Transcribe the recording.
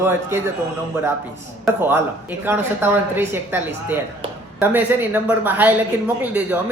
હોય તો કહેજો તો હું નંબર આપીશ. લખો હાલો, 9157304113. તમે છે ને નંબરમાં હાય લખીને મોકલી દેજો. અમે.